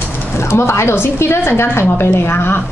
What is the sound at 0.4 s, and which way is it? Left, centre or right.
A woman's voice, left.